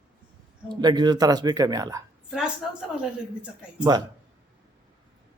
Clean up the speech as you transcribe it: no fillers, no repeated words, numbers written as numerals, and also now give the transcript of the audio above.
हो. लगेच त्रास बी कमी आला. त्रास नव्हता मला लघवीचा काही. बरं.